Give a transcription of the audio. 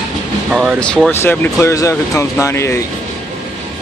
All right, it's 470 clears up. Here comes 98.